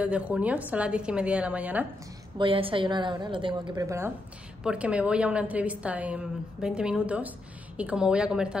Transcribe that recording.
De junio, son las 10:30 de la mañana. Voy a desayunar ahora, lo tengo aquí preparado, porque me voy a una entrevista en 20 minutos y como voy a comer tarde.